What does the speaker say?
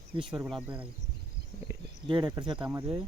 ईश्वर गुलाब बैरागी. 1.5 acre शेतामध्ये.